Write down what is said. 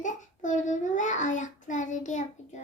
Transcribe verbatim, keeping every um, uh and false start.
Burnunu ve ayaklarını yapacağım.